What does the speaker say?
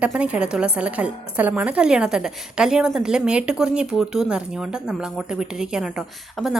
കട്ടപ്പനയ്ക്കടുത്തുള്ള സ്ഥലമാണ് കല്യാണത്തണ്ട്. കല്യാണത്തണ്ടിലെ മേട്ടുക്കുറിഞ്ഞി പൂത്തു എന്നറിഞ്ഞുകൊണ്ട് നമ്മളങ്ങോട്ട് വിട്ടിരിക്കുകയാണ് കേട്ടോ. അപ്പോൾ.